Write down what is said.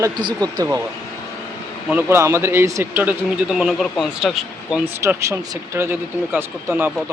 অনেক কিছু করতে পারবা। মনে করো আমাদের এই সেক্টরে তুমি যদি মনে করো কনস্ট্রাকশন সেক্টরে যদি তুমি কাজ করতে না পাও।